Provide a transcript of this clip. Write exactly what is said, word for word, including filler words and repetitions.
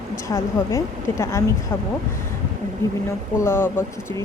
ঝাল হবে। তো এটা আমি খাবো। বিভিন্ন পোলাও বা খিচুড়ি।